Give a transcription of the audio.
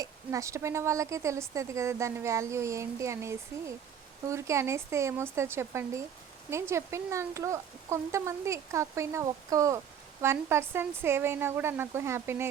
నష్టపోయిన వాళ్ళకే తెలుస్తుంది కదా దాని వాల్యూ ఏంటి అనేసి. ఊరికే అనేస్తే ఏమొస్తుంది చెప్పండి. నేను చెప్పిన దాంట్లో కొంతమంది కాకపోయినా ఒక్క 1% సేవ్ అయినా కూడా నాకు హ్యాపీనే.